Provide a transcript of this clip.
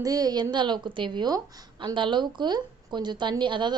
எந்த அளவுக்கு தேவையோ அந்த அளவுக்கு கொஞ்சம் தண்ணி, அதாவது.